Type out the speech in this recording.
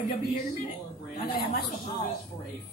They'll be here in a minute. I gotta have my stuff all.